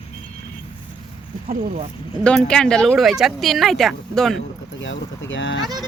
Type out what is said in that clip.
खाली उडवा. दोन कॅन्डल उडवायच्या, तीन नाही त्या, दोन. उरकत घ्या, उरकत घ्या.